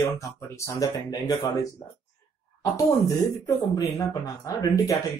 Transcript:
Own companies அந்த டைம்ல எங்க காலேஜ்ல. அப்போ வந்து விப்ரோ கம்பெனி என்ன பண்ணாங்கன்னா ரெண்டு கேட்டகரி.